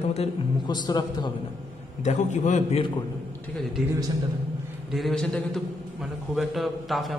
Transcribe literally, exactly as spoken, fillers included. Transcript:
তোমাদের মুখস্থ রাখতে হবে না, দেখো কীভাবে বের করলাম, ঠিক আছে? ডেরিভেশনটা দেখো, ডেরিভেশনটা কিন্তু মানে খুব একটা টাফ।